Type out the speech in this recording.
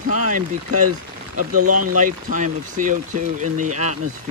Time because of the long lifetime of CO2 in the atmosphere.